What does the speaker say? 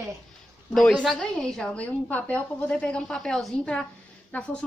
Dois. Mas eu já ganhei, já. Eu ganhei um papel pra poder pegar um papelzinho pra funcionar.